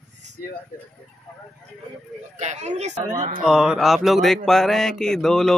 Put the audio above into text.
और आप लोग देख पा रहे हैं कि दो लोग।